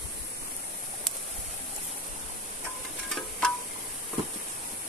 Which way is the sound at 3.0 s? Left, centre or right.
Centre.